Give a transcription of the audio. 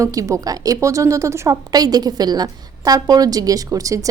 কি বোকা, এ পর্যন্ত তো সবটাই দেখে ফেললাম, তারপরও জিজ্ঞেস করছি।